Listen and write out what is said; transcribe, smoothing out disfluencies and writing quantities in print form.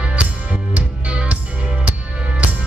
(no speech)